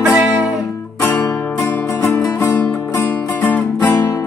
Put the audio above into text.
Pre.